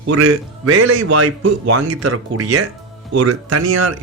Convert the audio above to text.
ஒரு வேலை வாய்ப்பு வாங்கி தரக்கூடிய ஒரு தனியார்.